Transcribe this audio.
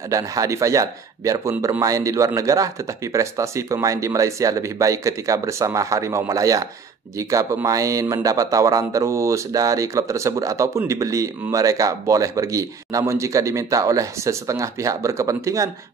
Dan Hadi Fayyad. Biarpun bermain di luar negara, tetapi prestasi pemain di Malaysia lebih baik ketika bersama Harimau Malaya. Jika pemain mendapat tawaran terus dari klub tersebut ataupun dibeli, mereka boleh pergi. Namun jika diminta oleh sesetengah pihak berkepentingan,